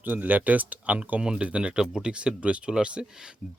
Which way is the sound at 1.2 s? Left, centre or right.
Centre.